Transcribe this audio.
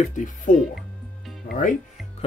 54. All right.